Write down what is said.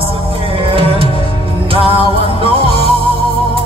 Again. Now I know.